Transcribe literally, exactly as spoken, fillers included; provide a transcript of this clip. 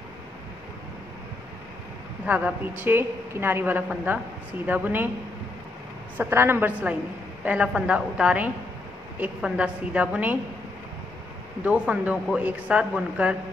धागा पीछे, किनारी वाला फंदा सीधा बुने। सत्रह नंबर सिलाई में पहला फंदा उतारें, एक फंदा सीधा बुने, दो फंदों को एक साथ बुनकर।